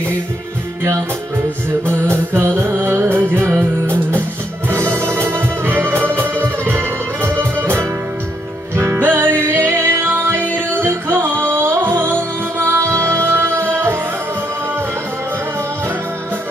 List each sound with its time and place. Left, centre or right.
1.9 s music: right
4.7 s music: right